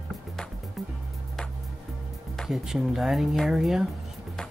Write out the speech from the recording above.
Kitchen dining area.